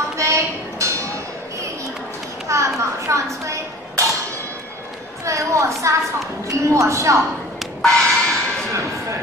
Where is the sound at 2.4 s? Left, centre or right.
Right.